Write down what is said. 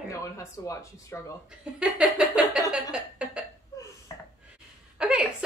No one has to watch you struggle. Okay, so.